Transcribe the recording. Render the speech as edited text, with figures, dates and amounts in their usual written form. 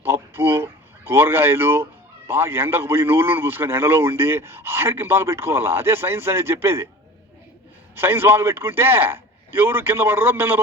పప్పు, కూరగాయలు, బాగా ఎండకు పోయి నువ్వులు నూనె పూసుకొని ఎండలో ఉండి ఆరోగ్యం బాగా పెట్టుకోవాలా. అదే సైన్స్ అనేది చెప్పేది. సైన్స్ బాగా పెట్టుకుంటే ఎవరు కింద పడరు, మీద.